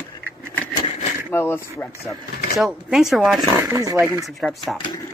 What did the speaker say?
Well, let's wrap this up. So, thanks for watching. Please like and subscribe. Stop.